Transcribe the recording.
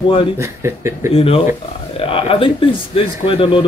Bwali. You know, I think there's quite a lot.